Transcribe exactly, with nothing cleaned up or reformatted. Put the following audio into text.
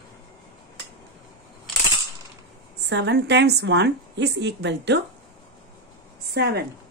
seven times one is equal to seven.